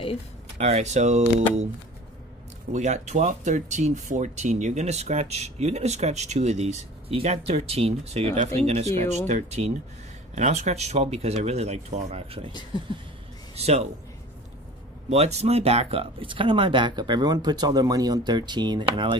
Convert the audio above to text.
All right, so we got 12, 13, 14. You're gonna scratch two of these. You got 13, so you're definitely gonna scratch 13. And I'll scratch 12 because I really like 12 actually. So, what's my backup? It's kind of my backup. Everyone puts all their money on 13, and I like